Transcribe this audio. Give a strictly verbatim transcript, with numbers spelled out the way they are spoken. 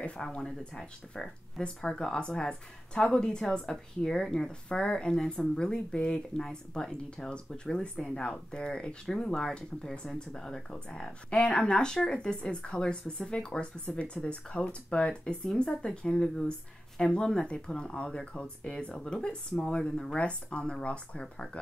If I want to detach the fur. This parka also has toggle details up here near the fur and then some really big, nice button details, which really stand out. They're extremely large in comparison to the other coats I have. And I'm not sure if this is color specific or specific to this coat, but it seems that the Canada Goose emblem that they put on all of their coats is a little bit smaller than the rest on the Rossclair parka.